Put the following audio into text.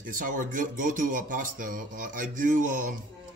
It's our go-to pasta. I do.